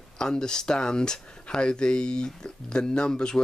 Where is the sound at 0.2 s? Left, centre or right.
Centre.